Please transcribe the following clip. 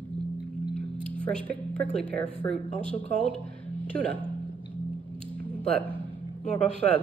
Fresh prickly pear fruit, also called tuna. But like I said,